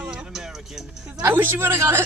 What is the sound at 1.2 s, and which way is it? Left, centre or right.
Speech, right.